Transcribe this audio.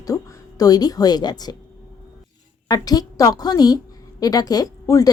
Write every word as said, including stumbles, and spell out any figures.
তৈরি হয়ে গেছে। আর ঠিক তখনই এটাকে উল্টে।